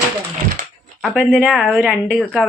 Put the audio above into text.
അപ്പൊ എന്തിനാ രണ്ട്?